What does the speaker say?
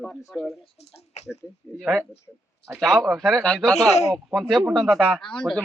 సరే, సరే, నీతో కొంతసేపు ఉంటాం తాత. కొంచెం.